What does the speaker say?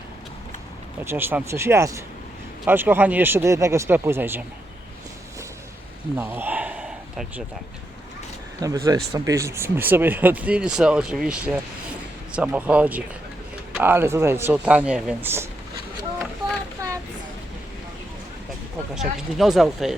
Chociaż tam coś jadł. Chodź, kochani, jeszcze do jednego sklepu zajdziemy. No, także tak. No my tutaj wstąpiliśmy sobie do Nilsa oczywiście samochodzik. Ale tutaj są tanie, więc O, popatrz. Tak, pokaż, jakiś dinozaur to jest.